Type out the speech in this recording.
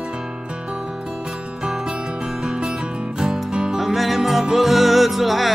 How many more bullets will I